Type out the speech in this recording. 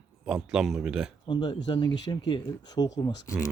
Bantlanma bir de. Onu da üzerinden geçelim ki soğuk olmasın.